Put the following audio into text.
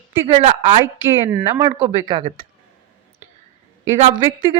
ವ್ಯಕ್ತಿಗಳ ಆಯ್ಕೆಯನ್ನ ಮಾಡ್ಕೋಬೇಕಾಗತ್ತೆ. ಈಗ ಆ ವ್ಯಕ್ತಿಗಳ.